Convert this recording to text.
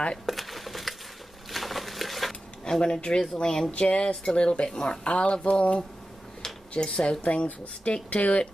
I'm going to drizzle in just a little bit more olive oil, just so things will stick to it.